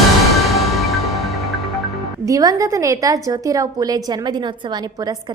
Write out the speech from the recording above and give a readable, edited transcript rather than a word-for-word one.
దివంగత నేత జ్యోతిరావు పూలే జన్మదినోత్సవాన్ని.